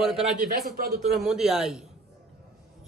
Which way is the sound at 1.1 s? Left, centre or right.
Centre.